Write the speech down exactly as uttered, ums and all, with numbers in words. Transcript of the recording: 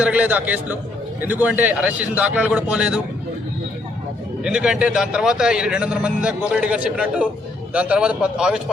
జరగలేదు ఆ కేసులో. ఎందుకంటే అరెస్ట్ చేసిన దాఖలాలు కూడా పోలేదు. ఎందుకంటే దాని తర్వాత రెండు వందల మంది దాకా గోపిరెడ్డి గారు చెప్పినట్టు దాని తర్వాత ఆగస్టు.